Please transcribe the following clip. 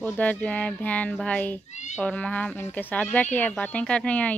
उधर जो है बहन भाई और माहम इनके साथ बैठी है, बातें कर रही हैं।